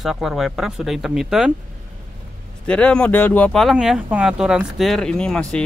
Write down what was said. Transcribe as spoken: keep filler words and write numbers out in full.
Saklar wiper sudah intermittent. Setirnya model dua palang ya, pengaturan setir ini masih.